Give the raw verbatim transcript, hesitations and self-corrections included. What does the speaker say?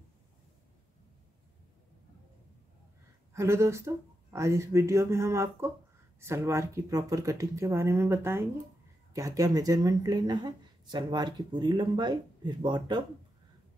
Hello दोस्तों, आज इस वीडियो में हम आपको सलवार की प्रॉपर कटिंग के बारे में बताएंगे। क्या क्या मेजरमेंट लेना है, सलवार की पूरी लंबाई, फिर बॉटम।